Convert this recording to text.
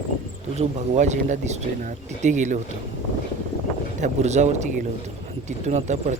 तो जो भगवा झेंडा दिसतोय ना, तिथे गेलो होतो, त्या बुरुजावरती गेलो होतो आणि तिथून आता परत.